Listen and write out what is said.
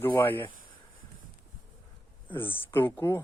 Видуває з пилку.